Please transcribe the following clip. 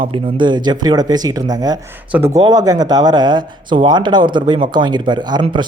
அப்படின்னு வந்து ஜெஃப்ரியோட பேசிக்கிட்டு இருந்தாங்க. ஸோ இந்த கோவா கேங்கை தவிர ஸோ வாண்டடாக ஒருத்தர் போய் மொக்கம் வாங்கியிருப்பார், அருண்.